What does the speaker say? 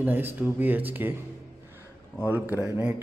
Nice 2 BHK, all granite.